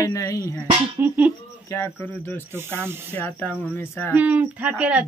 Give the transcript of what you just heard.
नहीं है। क्या करूँ दोस्तों, काम से आता हूँ हमेशा। थके।